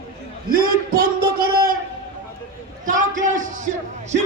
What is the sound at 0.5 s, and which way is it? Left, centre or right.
A man's voice, right.